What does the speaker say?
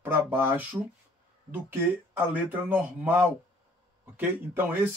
para baixo do que a letra normal, ok? Então esse